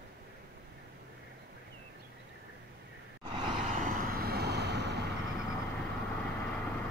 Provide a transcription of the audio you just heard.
(no speech)